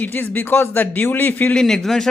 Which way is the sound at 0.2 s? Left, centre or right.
Left.